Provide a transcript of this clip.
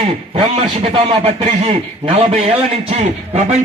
బ్రహ్మర్షి పితామహ పత్రిజీ 40 ఏళ్ల నుంచి ప్రపంచ.